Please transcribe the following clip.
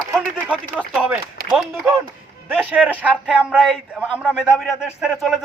অর্থনীতি ক্ষতিগ্রস্ত হবে। বন্ধুগণ, দেশের স্বার্থে আমরা মেধাবীরা দেশ ছেড়ে চলে।